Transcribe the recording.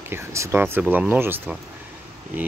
Таких ситуаций было множество. И